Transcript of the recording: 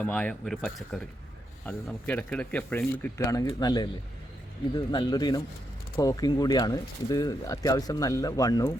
ഒരു പച്ചക്കറി. അത് നമുക്ക് ഇടയ്ക്കിടയ്ക്ക് എപ്പോഴെങ്കിലും കിട്ടുകയാണെങ്കിൽ നല്ലതല്ലേ. ഇത് നല്ലൊരു ഇനം കോക്കിങ് കൂടിയാണ്. ഇത് അത്യാവശ്യം നല്ല വണ്ണവും.